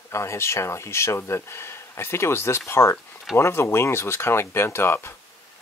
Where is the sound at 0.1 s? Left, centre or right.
Left.